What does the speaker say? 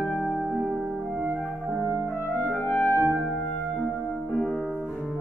(no speech)